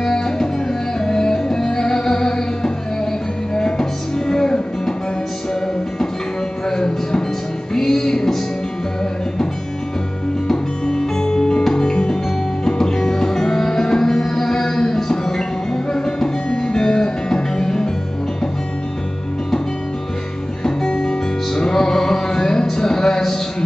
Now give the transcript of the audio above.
I surrender myself to your presence and peace of mind. Your eyes are wider than before. So little has changed.